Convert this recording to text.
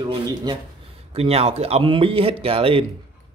Siro nhịn nhá. Cứ nhào cứ ấm mỹ hết cả lên.